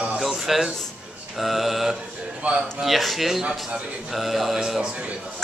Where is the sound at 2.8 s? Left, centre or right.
Centre.